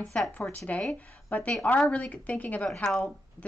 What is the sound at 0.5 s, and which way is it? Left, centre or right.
Speech, left.